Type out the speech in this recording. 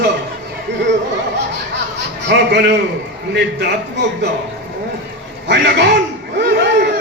সকলো নিদ্ৰাত মগ্ন। সৈন্যগণ।